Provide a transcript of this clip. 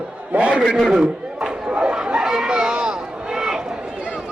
மாடு வெட்டி.